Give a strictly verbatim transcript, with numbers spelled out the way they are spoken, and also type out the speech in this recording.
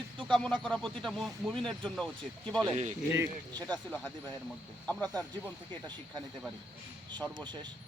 মৃত্যু কামনা করা প্রতিটা মু- মুমিনের জন্য উচিত, কি বলেন? সেটা ছিল হাদি ভাইয়ের মধ্যে। আমরা তার জীবন থেকে এটা শিক্ষা নিতে পারি। সর্বশেষ।